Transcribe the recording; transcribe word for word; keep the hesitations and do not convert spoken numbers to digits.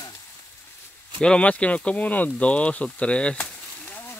Yo lo más que me como unos dos o tres.